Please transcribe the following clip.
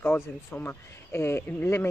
Cose, insomma, le